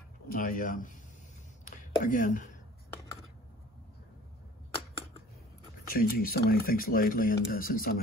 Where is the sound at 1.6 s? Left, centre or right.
Left.